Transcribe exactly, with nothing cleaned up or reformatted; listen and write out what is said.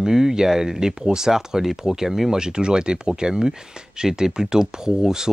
Il y a les pro-Sartre, les pro-Camus. Moi, j'ai toujours été pro-Camus. J'étais plutôt pro-Rousseau.